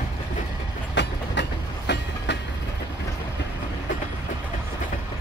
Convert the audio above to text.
(no speech)